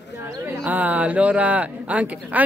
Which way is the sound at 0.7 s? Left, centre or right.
Right.